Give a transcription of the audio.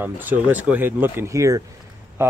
So let's go ahead and look in here.